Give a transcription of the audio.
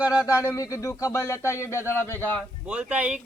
કરે તાને મેં કીધું ખબર લેતા આવીએ બે જણા ભેગા. બોલતા એક.